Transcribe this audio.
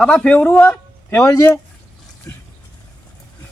બાપા, ફેવરું હો. ફેવરજે.